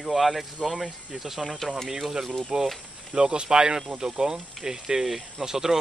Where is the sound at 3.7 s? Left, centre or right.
Centre.